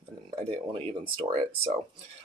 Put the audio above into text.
And I didn't want to even store it, so.